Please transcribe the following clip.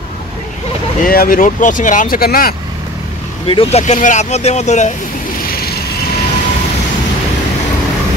ये अभी road crossing आराम से करना, वीडियो के चक्कर में रात मत दे मत हो रहा है।